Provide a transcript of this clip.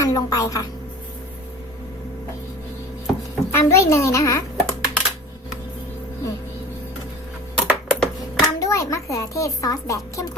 มันลงไปค่ะ ตามด้วยเนยนะคะ ตามด้วยมะเขือเทศซอสแบบเข้ม